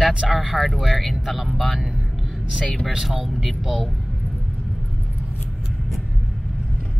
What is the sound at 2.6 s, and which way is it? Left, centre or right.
Speech, left.